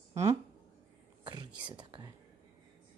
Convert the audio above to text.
А? Крыса такая.